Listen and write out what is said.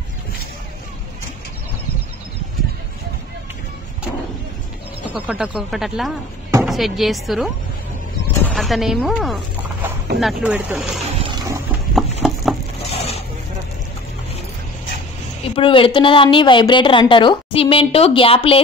ఒక్కొక్కటి ఒక్కొక్కటి అట్లా సెట్ చేస్తురు. అతనేమో నట్లు పెడుతుండు. ఇప్పుడు పెడుతున్న దాన్ని వైబ్రేటర్ అంటారు. Cement gap.